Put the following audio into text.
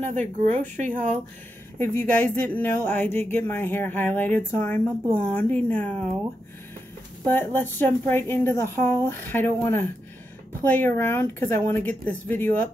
Another grocery haul. If you guys didn't know, I did get my hair highlighted, so I'm a blondie now. But let's jump right into the haul. I don't want to play around because I want to get this video up.